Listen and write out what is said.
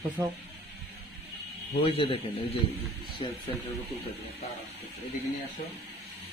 কোথাও ওই যে দেখেন, ওই যে সেলফের উপর তার আসতেছে, এদিকে নিয়ে আসো।